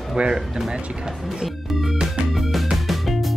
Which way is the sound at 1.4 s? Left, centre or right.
Centre.